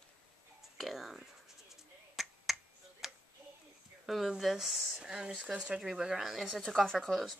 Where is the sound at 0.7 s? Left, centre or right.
Centre.